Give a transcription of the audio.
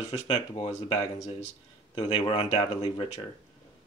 As respectable as the Bagginses, though they were undoubtedly richer.